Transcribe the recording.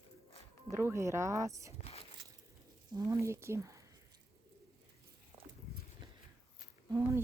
Другий раз. Вон які. Вон.